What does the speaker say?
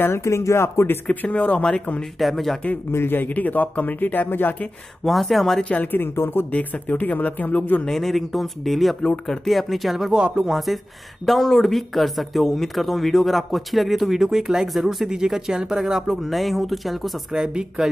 Channel की link जो है आपको डिस्क्रिप्शन में और हमारे कम्युनिटी टैब में जाके मिल जाएगी, ठीक है। तो आप कम्युनिटी टैब में जाके वहां से हमारे चैनल की रिंगटोन को देख सकते हो, ठीक है। मतलब कि हम लोग जो नए नए ringtones daily upload करते हैं अपने चैनल पर, वो आप लोग वहां से डाउनलोड भी कर सकते हो। उम्मीद करता हूँ वीडियो अगर आपको अच्छी लग रही है तो वीडियो को एक लाइक जरूर से दीजिएगा। चैनल पर अगर आप लोग नए हो तो चैनल को सब्सक्राइब भी कर।